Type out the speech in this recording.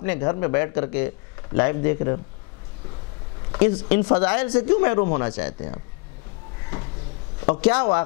अपने घर में बैठ करके लाइव देख रहे हो। इन फ़ज़ाइल से क्यों महरूम होना चाहते हैं आप? और क्या?